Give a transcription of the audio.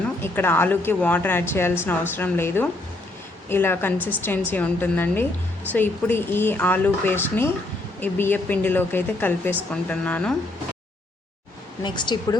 ఇక్కడ ఆలూకి water add చేయాల్సిన అవసరం లేదు, ఇలా కన్సిస్టెన్సీ ఉంటుందండి. సో ఇప్పుడు ఈ ఆలూ పేస్ట్ని ఈ బియ్య పిండిలోకి అయితే కలిపేసుకుంటున్నాను. నెక్స్ట్ ఇప్పుడు